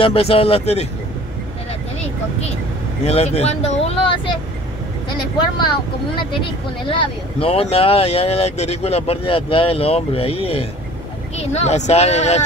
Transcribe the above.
Ya empezaba el asterisco. El asterisco aquí. Porque cuando uno hace, se le forma como un asterisco en el labio. No, nada, ya el asterisco en la parte de atrás del hombro, ahí es. Aquí no. Ya saben, ya.